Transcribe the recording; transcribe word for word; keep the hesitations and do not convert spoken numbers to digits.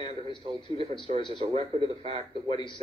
Has told two different stories. There's a record of the fact that what he said.